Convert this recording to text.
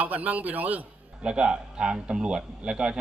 กันมั่งพี่น้องเออ แล้วก็ทางตำรวจแล้วก็